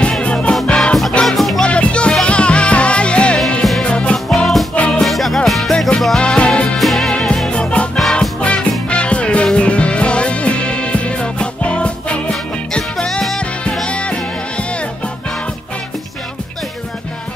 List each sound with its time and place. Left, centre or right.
0.2 s music: centre
0.7 s music: centre
1.6 s music: centre
5.0 s music: centre
6.8 s music: centre
7.4 s music: centre